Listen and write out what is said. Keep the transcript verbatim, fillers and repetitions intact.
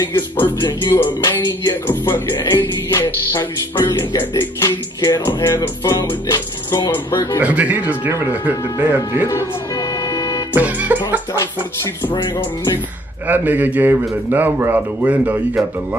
Niggas working, you a maniac, a fucking alien. How you spurting? Got that kitty cat, I'm having fun with that. Going Birkin. Did he just give it a, the damn digits? Hundred thousand for the cheapest ring on the nigga. That nigga gave me the number out the window. You got the line.